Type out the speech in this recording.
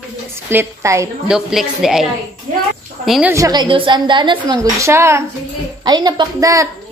Split type, duplex di ay. Nindot siya kay dos andanas man gud siya. Ay napakdat.